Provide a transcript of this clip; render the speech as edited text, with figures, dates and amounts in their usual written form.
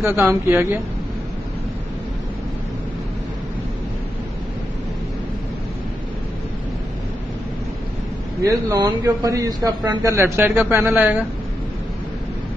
का काम किया गया। ये लॉन के ऊपर ही इसका फ्रंट का लेफ्ट साइड का पैनल आएगा।